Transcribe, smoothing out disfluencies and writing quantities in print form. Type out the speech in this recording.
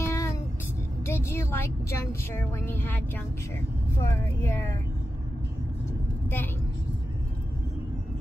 And did you like Junxure when you had Junxure for your thing?